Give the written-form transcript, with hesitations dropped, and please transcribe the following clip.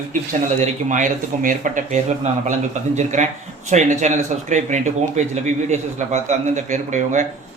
YouTube channel இது வரைக்கும் 1000க்கும் மேற்பட்ட பேர்களுக்கு நான் பலன்கள் பதிஞ்சிருக்கிறேன். ஸோ இந்த சேனலை சப்ஸ்கிரைப் பண்ணிவிட்டு ஹோம் பேஜில் போய் வீடியோஸில் பார்த்து அந்தந்த பேருக்குடையவங்க.